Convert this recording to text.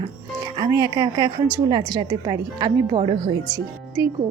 আমি একা একা এখন চুল আঁচড়াতে পারি, আমি বড় হয়েছি। তুই।